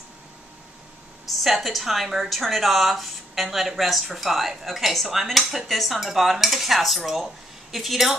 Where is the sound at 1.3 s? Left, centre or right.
Centre.